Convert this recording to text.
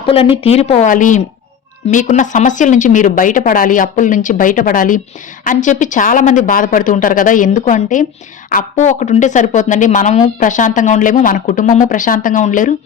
అప్పులన్నీ తీరిపోవాలి, మీకున్న సమస్యల నుంచి మీరు బయటపడాలి, అప్పుల నుంచి బయటపడాలి అని చెప్పి చాలామంది బాధపడుతూ ఉంటారు కదా. ఎందుకు అంటే అప్పు ఒకటి ఉంటే సరిపోతుందండి, మనము ప్రశాంతంగా ఉండలేము, మన కుటుంబము ప్రశాంతంగా ఉండలేరు.